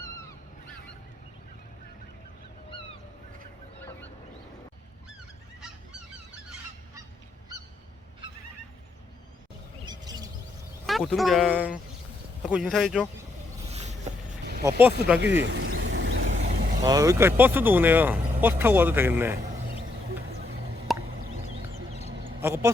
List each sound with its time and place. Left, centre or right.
9.8 s bird: centre
10.8 s speech: centre
13.7 s a sound: right
14.6 s speech: centre
15.2 s vehicle: right
16.4 s speech: centre
20.1 s vehicle: right
20.9 s a sound: centre
22.2 s duck: centre